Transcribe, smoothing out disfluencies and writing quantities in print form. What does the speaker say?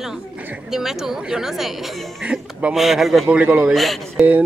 No, dime tú, yo no sé. Vamos a dejar que el público lo diga.